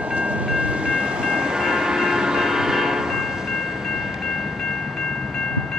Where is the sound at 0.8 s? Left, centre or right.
Right.